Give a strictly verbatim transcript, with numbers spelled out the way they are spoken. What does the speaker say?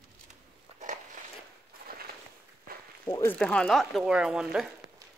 What is behind that door, I wonder?